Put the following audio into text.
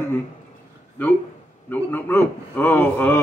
Nope. Nope, nope, nope. Oh.